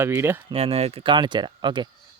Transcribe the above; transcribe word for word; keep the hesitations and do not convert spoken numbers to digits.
Video ഞാൻ നിങ്ങൾക്ക് കാണിച്ചു തരാം. ഓക്കെ.